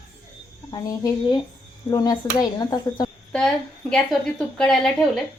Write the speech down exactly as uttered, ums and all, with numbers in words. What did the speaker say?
आणि हे जे लोणी असं जाईल ना तसं. तर गॅसवरती तूप कढायला ठेवले.